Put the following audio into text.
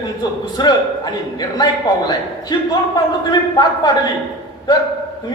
तुमचं दुसरं आणि निर्णायक पाऊल आहे. ही दोन पावलं तुम्ही पार पाडली तर तुम्ही.